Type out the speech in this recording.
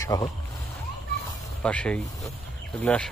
সহ পাশেই এগুলা।